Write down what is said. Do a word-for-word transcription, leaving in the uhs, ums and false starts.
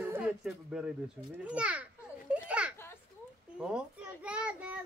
یه چه بره بسون. نه. ها؟